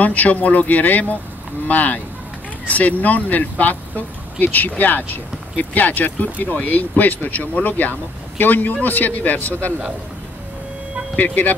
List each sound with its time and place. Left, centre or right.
0.0 s speech: left